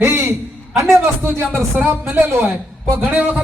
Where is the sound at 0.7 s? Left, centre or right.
Centre.